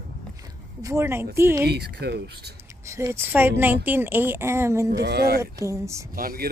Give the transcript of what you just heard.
4:19. East Coast. So it's 5:19 a.m. in the Philippines. Time to get